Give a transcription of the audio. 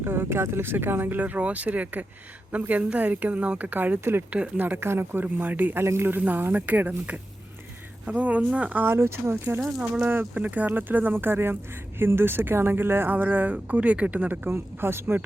കാത്തലിക്സൊക്കെ ആണെങ്കിൽ റോസറിയൊക്കെ നമുക്ക് എന്തായിരിക്കും നമുക്ക് കഴുത്തിലിട്ട് നടക്കാനൊക്കെ ഒരു മടി, അല്ലെങ്കിൽ ഒരു നാണക്കേട് നമുക്ക്. അപ്പോൾ ഒന്ന് ആലോചിച്ച് നോക്കിയാൽ നമ്മൾ പിന്നെ കേരളത്തിൽ നമുക്കറിയാം ഹിന്ദുസൊക്കെ ആണെങ്കിൽ അവർ കുറിയൊക്കെ ഇട്ട് നടക്കും, ഭസ്മം ഇട്ട്.